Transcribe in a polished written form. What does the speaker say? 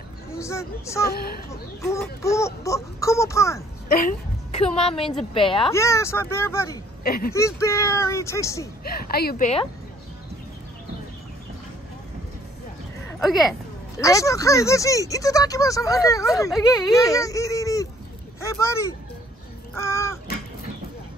He said some Kumapan. Kuma means a bear. Yeah, that's my bear buddy. He's very tasty. Are you bear? Okay. I smell curry. Let's eat. Itadakimasu. I'm hungry. I'm hungry. Okay, yeah, eat, eat, eat. Hey, buddy.